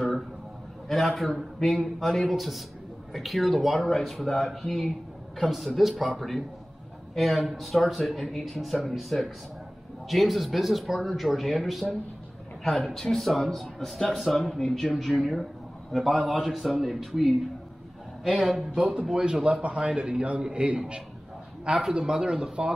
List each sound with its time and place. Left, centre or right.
0.8 s speech: centre
15.9 s speech: centre
18.4 s a man's voice: centre
21.6 s speech: centre